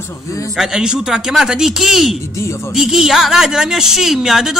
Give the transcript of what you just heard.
Hai ricevuto una chiamata di chi? Di Dio, forse. Di chi? Ah, dai, della mia scimmia, di